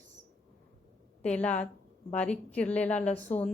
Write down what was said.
तेलात बारीक चिरलेला लसूण.